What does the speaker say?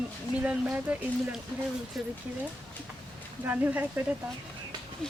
মিলন ভাই তো এই মিলন ভাই বলছে যে কি রে, গান্ধী ভাই কইটা তা।